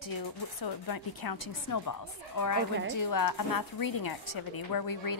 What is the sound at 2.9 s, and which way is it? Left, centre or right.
A woman's voice, left.